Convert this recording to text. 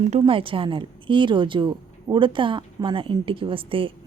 To my channel. ఈరోజు ఉడత మన ఇంటికి వస్తే.